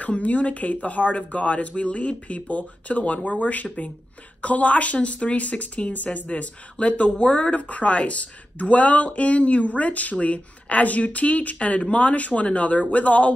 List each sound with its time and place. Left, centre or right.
0.0 s speech: left